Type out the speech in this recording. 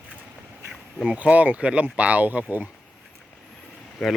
น้ำคลองเขื่อนลำปาวครับผม เขื่อน